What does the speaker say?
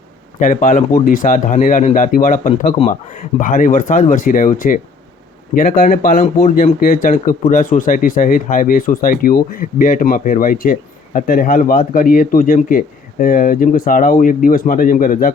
ત્યારે પાલનપુર, ડીસા, ધાનેરા અને દાંતીવાડા પંથકમાં ભારે વરસાદ વરસી રહ્યો છે, જેના કારણે પાલનપુર જેમ કે ચણકપુરા સોસાયટી સહિત હાઈવે સોસાયટીઓ બેટમાં ફેરવાઈ છે. અત્યારે હાલ વાત કરીએ તો જેમ કે શાળાઓ એક દિવસ માટે જેમ કે રજા.